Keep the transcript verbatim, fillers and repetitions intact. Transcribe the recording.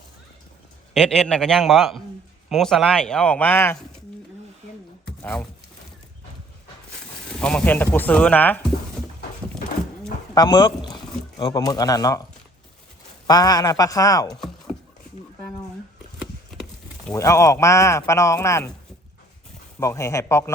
เอสเอสน่ะก็ย่างบ่ อืม หมูสไลด์เอาออกมา อืมอันนี้เพี้ยนเหรอ เอาเอามาเทนแต่กูซื้อนะ ปลาหมึก เออปลาหมึกอันนั้นเนาะปลาอันนั้นปลาข้าว อืมปลาน้อง โอ้ยเอาออกมาปลาน้องนั่น บอกให้ให้ปอก